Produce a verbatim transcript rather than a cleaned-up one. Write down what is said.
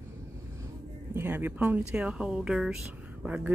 You have your ponytail holders by Good.